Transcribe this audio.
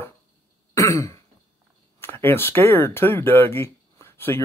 And scared too, Dougie. See,